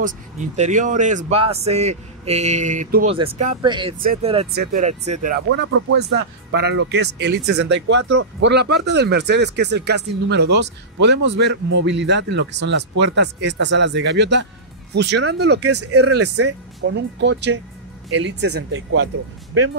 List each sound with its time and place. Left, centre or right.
0.0 s speech: right
15.7 s speech: right
16.0 s speech: right